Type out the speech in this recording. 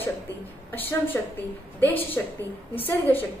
शक्ती, आश्रम शक्ती, देशशक्ती, निसर्गशक्ती.